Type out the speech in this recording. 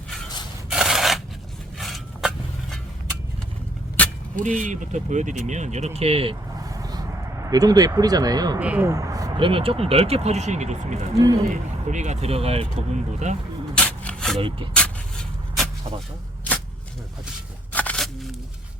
뿌리부터 보여드리면 이렇게 요 정도의 뿌리잖아요. 네. 그러면 조금 넓게 파주시는 게 좋습니다. 뿌리가 들어갈 부분보다 더 넓게 잡아서 파주시고요.